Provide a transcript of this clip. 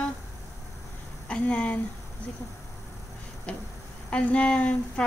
And then, what's it called? Oh. And then